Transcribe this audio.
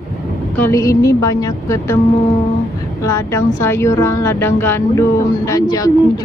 Kali ini banyak ketemu ladang sayuran, ladang gandum, dan jagung.